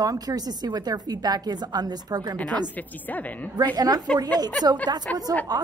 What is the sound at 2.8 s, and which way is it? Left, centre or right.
Speech, left.